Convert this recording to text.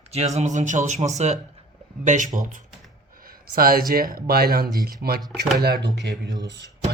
Cihazımızın çalışması 5 volt. Sadece Baylan değil, körler de okuyabiliyoruz.